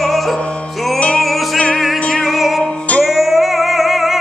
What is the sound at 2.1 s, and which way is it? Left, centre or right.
Music, centre.